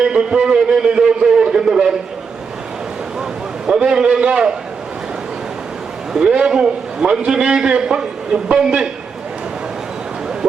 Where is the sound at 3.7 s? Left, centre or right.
Centre.